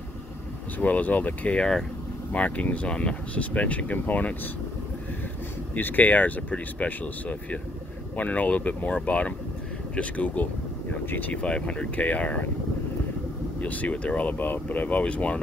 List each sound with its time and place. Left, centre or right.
0.7 s speech: left
1.6 s speech: centre
2.3 s speech: left
5.8 s speech: left
11.4 s speech: centre
13.6 s speech: left